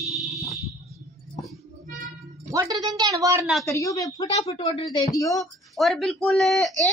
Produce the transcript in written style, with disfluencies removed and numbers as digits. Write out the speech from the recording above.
Order देंदे वार ना करियो बे, फटाफट ऑर्डर दे दियो। और बिल्कुल एक।